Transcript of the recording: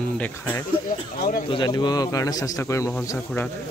দেখায়। তো জানিবৰ কাৰণে চেষ্টা কৰিম ৰহন চাহ খুৰাক।